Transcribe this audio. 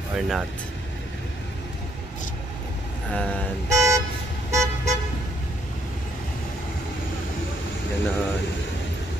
Or not. And ganon.